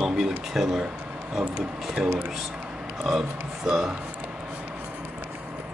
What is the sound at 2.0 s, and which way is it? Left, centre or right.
Speech, centre.